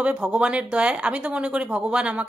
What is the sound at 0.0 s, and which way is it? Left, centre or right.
Speech, right.